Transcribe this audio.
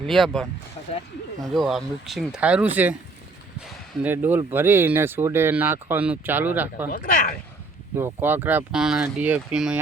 લિયાબન. જો આ મિક્સિંગ થાયરું છે ને ડોલ ભરીને સોડે નાખવાનું ચાલુ રાખવાનું. જો કોકરા પણ ડીએપીમાં.